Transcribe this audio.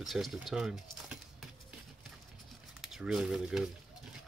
The test of time. It's really, really good.